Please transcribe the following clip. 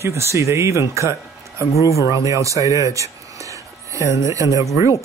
You can see they even cut a groove around the outside edge. And the real